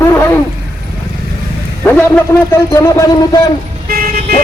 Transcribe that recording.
दूर होईल. म्हणजे आपलं कुणातरी देणं पाणी मिटेल.